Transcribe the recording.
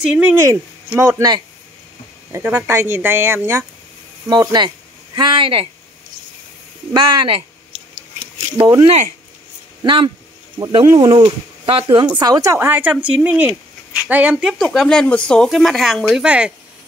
90.000 một này. Đấy, các bác tay nhìn tay em nhá. Một này, hai này, ba này, bốn này, năm. Một đống nù nù to tướng, 6 chậu 290.000. Đây em tiếp tục em lên một số cái mặt hàng mới về.